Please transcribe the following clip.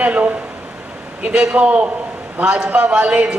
हैं लोग कि देखो भाजपा वाले।